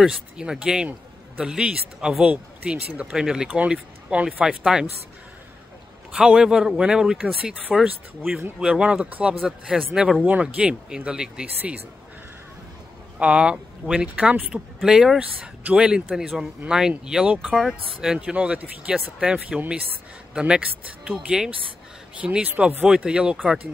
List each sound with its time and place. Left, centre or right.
0.0 s speech: centre
6.1 s speech: centre
9.3 s speech: centre
10.2 s speech: centre
13.2 s speech: centre
22.8 s speech: centre